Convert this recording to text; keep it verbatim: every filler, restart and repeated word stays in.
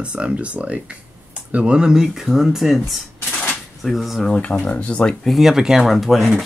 I'm just like, I want to make content. It's like, this isn't really content. It's just like picking up a camera and pointing.